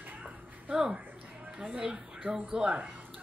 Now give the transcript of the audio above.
Oh, that is so good.